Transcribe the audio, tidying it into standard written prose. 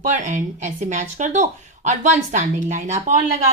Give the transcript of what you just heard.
ऊपर एंड ऐसे मैच कर दो और 1 स्टैंडिंग लाइन आप और लगा।